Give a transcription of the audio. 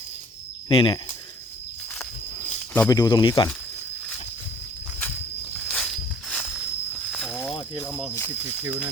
นี่เนี่ย เราไปดูตรงนี้ก่อน อ๋อ ที่เรามองเห็นติดทิวนั่น